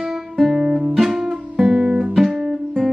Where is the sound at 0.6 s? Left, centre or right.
Centre.